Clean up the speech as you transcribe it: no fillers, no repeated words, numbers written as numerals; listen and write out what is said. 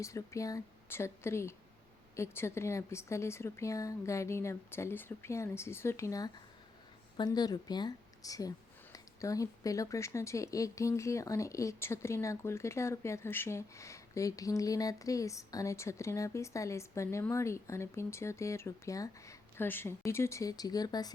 રૂપિયા, છત્રી, એક છત્રીના 45 રૂપિયા, ગાડીના 40 રૂપિયા અને સિસોટીના 15 રૂપિયા છે. તો અહીં પહેલો પ્રશ્ન છે, એક ઢીંગલી અને એક છત્રીના કુલ કેટલા રૂપિયા થશે? તો એક ઢીંગલીના 30 અને છત્રીના 45, બંને મળી અને 75 રૂપિયા થશે. બીજું છે, જીગર પાસે.